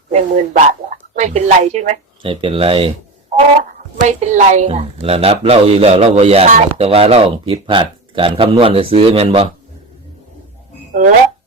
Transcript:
10,000 บาทอะไม่เป็นไรใช่ไหม ไม่เป็นไร โอ้ไม่เป็นไรค่ะ ระดับเราอยู่แล้วเราบ่ยากหรอกแต่ว่าเราผิดพลาดการคำนวณซื่อๆแม่นบ่ เออ